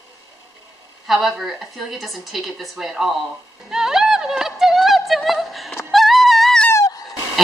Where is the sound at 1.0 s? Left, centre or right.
Centre.